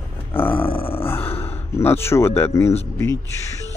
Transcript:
I'm not sure what that means. Beach.